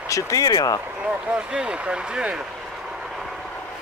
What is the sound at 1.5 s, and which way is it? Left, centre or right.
Speech, centre.